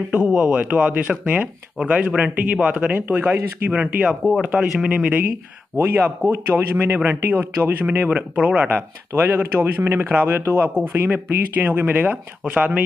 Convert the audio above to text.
हुआ हुआ है, तो आप देख सकते हैं। और गाइस वारंटी की बात करें तो गाइस इसकी वारंटी आपको 48 महीने मिलेगी, वही आपको 24 महीने वारंटी और 24 महीने प्रो डाटा। तो गाइस अगर 24 महीने में ख़राब हो जाए तो आपको फ्री में प्लीज़ चेंज होकर मिलेगा। और साथ में।